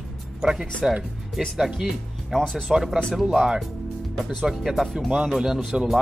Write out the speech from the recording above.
Para que que serve? Esse daqui é um acessório para celular, para pessoa que quer estar filmando, olhando o celular.